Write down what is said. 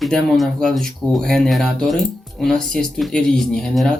Йдемо на вкладочку "Генератори". У нас є тут і різні генератори.